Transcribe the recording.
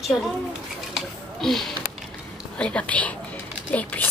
चलो। अरे बाप रे, लेग पीस।